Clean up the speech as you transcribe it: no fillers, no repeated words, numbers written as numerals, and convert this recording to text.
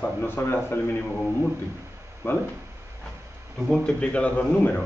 No sabes hacer el mínimo común múltiplo, ¿vale? Tú multiplicas los dos números.